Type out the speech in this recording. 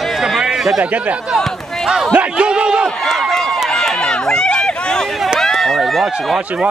Get that, get that. Nice, go, go, go! Come on, man. All right, watch it, watch it, watch it.